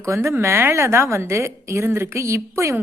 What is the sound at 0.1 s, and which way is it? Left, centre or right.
A woman's voice, right.